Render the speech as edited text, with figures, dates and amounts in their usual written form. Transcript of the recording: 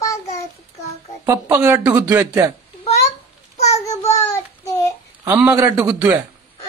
ಪಪ್ಪಗ ರಡ್ಡು ಗುದ್ದುವೆ ಅತ್ತೆ. ಅಮ್ಮಗ ರಡ್ಡು ಗುದ್ದುವೆ.